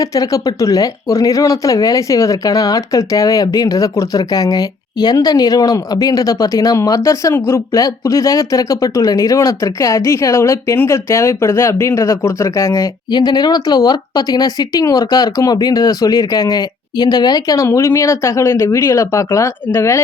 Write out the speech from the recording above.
திறக்கப்பட்டுள்ள ஒரு நிறுவனத்தில் வேலை செய்வதற்கான ஆட்கள் தேவை அப்படின்றத கொடுத்துருக்காங்க. எந்த நிறுவனம் அப்படின்றத பார்த்தீங்கன்னா, மதர்சன் குரூப்பில் புதிதாக திறக்கப்பட்டுள்ள நிறுவனத்திற்கு அதிக அளவில் பெண்கள் தேவைப்படுது அப்படின்றத கொடுத்துருக்காங்க. இந்த நிறுவனத்தில் ஒர்க் பார்த்தீங்கன்னா சிட்டிங் ஒர்க்காக இருக்கும் அப்படின்றத சொல்லியிருக்காங்க. இந்த வேலைக்கான முழுமையான தகவல் இந்த வீடியோவில் பார்க்கலாம். இந்த வேலை.